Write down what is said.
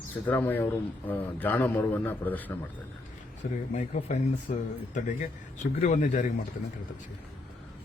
ಸಿದ್ದರಾಮಯ್ಯ ಅವರು ಜಾಣ ಮರುವನ್ನು ಪ್ರದರ್ಶನ ಮಾಡ್ತಾ ಇದ್ದಾರೆ. ಸರಿ, ಮೈಕ್ರೋ ಫೈನಾನ್ಸ್ ತಡೆಗೆ ಸುಗ್ರೀವನ್ನೇ ಜಾರಿಗೆ ಮಾಡ್ತೇನೆ ಅಂತ ಹೇಳ್ತಾರೆ ಸರ್.